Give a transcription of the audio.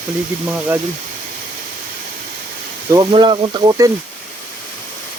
Paligid, mga kadol. So wag mo lang akong takutin.